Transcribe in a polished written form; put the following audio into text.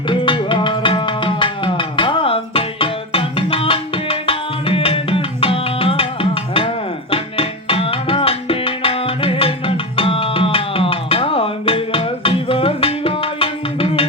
வாரா. ஆந்தைய தன்னானே நானே நன்னா, தன்னே நானே நானே நன்னா. ஆந்தைய சிவ சிவா என்று.